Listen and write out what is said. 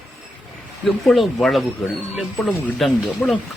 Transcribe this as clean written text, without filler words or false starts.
எவ்வளவு வளவுகள், எவ்வளவு இடங்கள், எவ்வளவு.